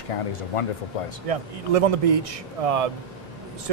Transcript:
County is a wonderful place. Yeah, you live on the beach, sit